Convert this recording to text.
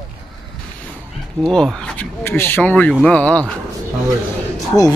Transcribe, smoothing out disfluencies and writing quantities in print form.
哇，这个香味有呢啊！香味有。哦。